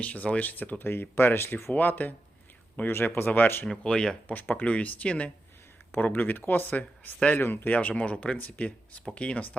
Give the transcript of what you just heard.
Ще залишиться тут її перешліфувати. Ну і вже по завершенню, коли я пошпаклюю стіни, пороблю відкоси, стелю, ну, то я вже можу, в принципі, спокійно ставити.